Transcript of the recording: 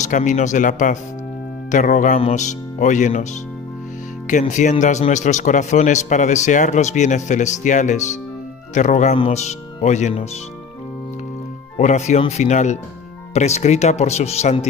Caminos de la paz, te rogamos, óyenos. Que enciendas nuestros corazones para desear los bienes celestiales, te rogamos, óyenos. Oración final, prescrita por su Santidad.